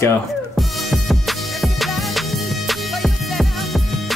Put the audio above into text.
Go.